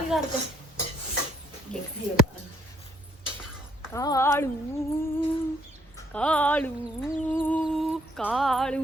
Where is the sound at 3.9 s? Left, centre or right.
Centre.